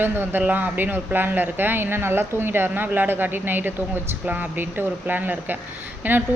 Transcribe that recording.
எழுந்து வந்துடலாம் அப்படின்னு ஒரு பிளானில் இருக்கேன். இன்னும் நல்லா தூங்கிட்டாருன்னா விளையாட காட்டிட்டு நைட்டு தூங்க வச்சுக்கலாம் அப்படின்ட்டு ஒரு பிளானில் இருக்கேன். ஏன்னா 2.